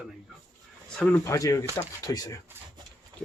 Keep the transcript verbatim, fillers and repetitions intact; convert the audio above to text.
이거. 사면은 바지에 여기 딱 붙어 있어요.